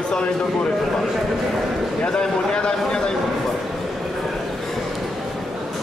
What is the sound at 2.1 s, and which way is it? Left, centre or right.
A man's voice, centre.